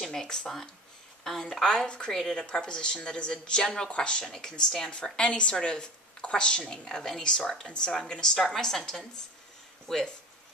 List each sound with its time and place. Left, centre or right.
0.0 s speech: centre
2.4 s a woman's voice: left
3.6 s speech: centre
3.9 s a woman's voice: left
4.2 s a woman's voice: centre